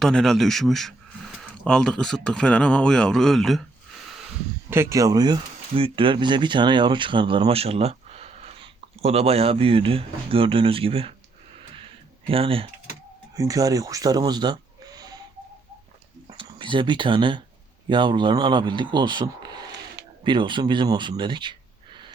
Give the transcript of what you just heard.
Herhalde üşümüş. Aldık, ısıttık falan ama o yavru öldü. Tek yavruyu büyüttüler. Bize bir tane yavru çıkardılar maşallah. O da bayağı büyüdü gördüğünüz gibi. Yani hünkâri kuşlarımız da bize bir tane yavrularını alabildik. Olsun. Bir olsun bizim olsun dedik.